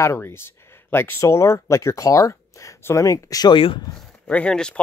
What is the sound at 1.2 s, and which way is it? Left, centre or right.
Speech, left.